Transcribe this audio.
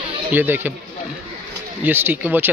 ये देखिए ये स्टिक वो।